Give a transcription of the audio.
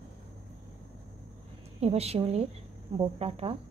এবার শিউলির বোটাটা।